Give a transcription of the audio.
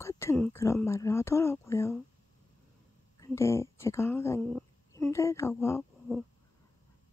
똑같은 그런 말을 하더라고요. 근데 제가 항상 힘들다고 하고.